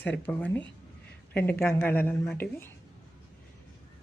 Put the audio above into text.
సరిపోవని 2 గంగాళాలు అనమాట ఇవి.